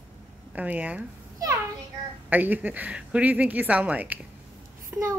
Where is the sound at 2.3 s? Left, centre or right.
Right.